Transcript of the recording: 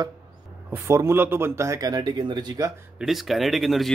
Formula तो बनता है काइनेटिक एनर्जी का, it is kinetic energy.